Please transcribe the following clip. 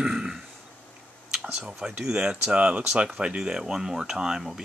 So if I do that, it looks like if I do that one more time, we'll be